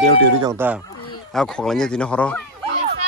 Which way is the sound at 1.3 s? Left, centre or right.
Centre.